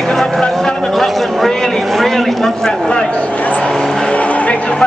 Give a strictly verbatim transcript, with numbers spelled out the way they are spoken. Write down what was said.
Lachlan O'Sullivan. Lachlan really, really wants that place. Victor.